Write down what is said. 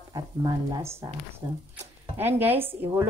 at malasa. So, ayan guys, ihulog.